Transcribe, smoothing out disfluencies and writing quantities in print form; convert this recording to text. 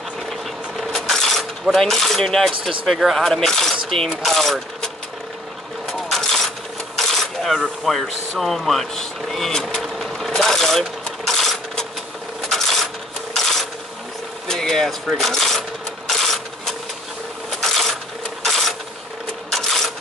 What I need to do next is figure out how to make this steam powered. That would require so much steam. Not really. It's a big ass friggin' wheel.